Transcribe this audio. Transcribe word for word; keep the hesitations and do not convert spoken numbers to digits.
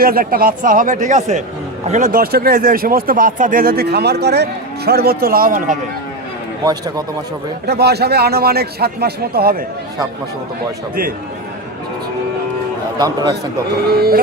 একটা বাচ্চা হবে, ঠিক আছে। আসলে দর্শকরা এই যে এই সমস্ত বাচ্চা দিয়ে যদি খামার করে সর্বোচ্চ লাভবান হবে। বয়সটা কত মাস হবে? এটা বয়স হবে আনুমানিক সাত মাস মতো হবে। সাত মাসের মতো বয়স হবে। জি। আহ, দামটা রাখছেন কত? এটা।